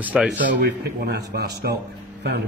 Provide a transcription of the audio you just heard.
States. So we've picked one out of our stock, found a